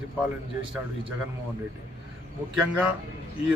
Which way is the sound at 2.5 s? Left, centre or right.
Centre.